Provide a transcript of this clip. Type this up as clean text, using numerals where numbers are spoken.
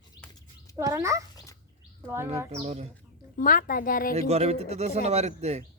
লড়ে না? একটা লড়ে। মাথা ডারে। এই ঘরের ভিতরে দোষ না বাড়িতে?